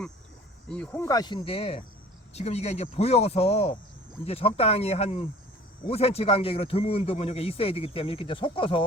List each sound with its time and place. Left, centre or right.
0.7 s a man's voice: centre